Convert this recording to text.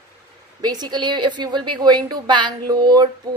Basically, if you will be going to Bangalore,